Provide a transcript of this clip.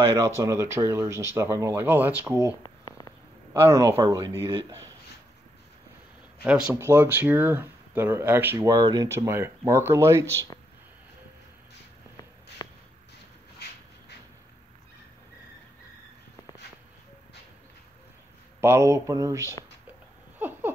Slide outs on other trailers and stuff. I'm going like, oh, that's cool. I don't know if I really need it. I have some plugs here that are actually wired into my marker lights. Bottle openers.